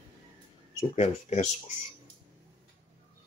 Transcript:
Sukelluskeskus.